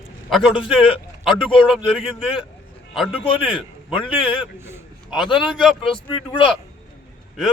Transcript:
అక్కడ నుంచి అడ్డుకోవడం జరిగింది. అడ్డుకొని మళ్ళీ అదనంగా ప్రెస్ మీట్ కూడా.